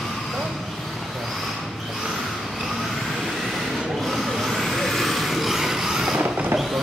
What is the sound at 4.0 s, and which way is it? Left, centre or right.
Vehicle, centre.